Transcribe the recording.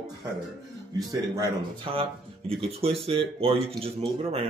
Cutter. You sit it right on the top. You can twist it or you can just move it around.